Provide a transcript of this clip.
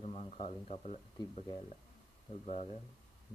මං කලින් කපලා තිබ්බ කෑල්ල භාග.